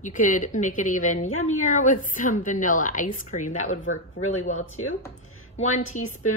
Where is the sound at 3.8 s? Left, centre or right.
Left.